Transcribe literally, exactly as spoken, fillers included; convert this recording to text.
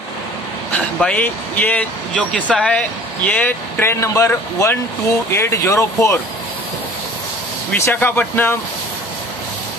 भाई ये जो किस्सा है, ये train number one two eight zero four Visakhapatnam.